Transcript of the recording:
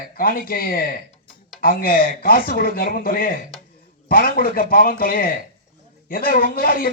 காணிக்கைய அங்க காசு கொடுக்க கர்மம் தொலைய, பணம் கொடுக்க பாவம் தொலைய, ஏதோ உங்களால்.